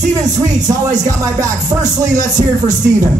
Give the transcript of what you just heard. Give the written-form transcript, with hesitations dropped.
Steven Sweet's always got my back. Firstly, let's hear it for Steven.